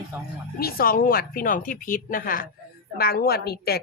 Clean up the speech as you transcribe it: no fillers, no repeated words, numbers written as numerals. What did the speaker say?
สองงวด มีสองงวดพี่น้องที่ผิดนะคะ บางงวดนี่แตก